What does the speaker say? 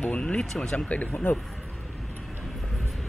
4 lít trên 100 cây đường hỗn hợp.